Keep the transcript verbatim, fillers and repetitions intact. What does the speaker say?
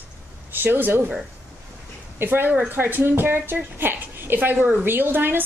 Show's over. If I were a cartoon character, heck, if I were a real dinosaur,